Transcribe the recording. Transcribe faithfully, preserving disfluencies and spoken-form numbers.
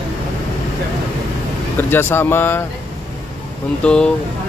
Kerjasama untuk.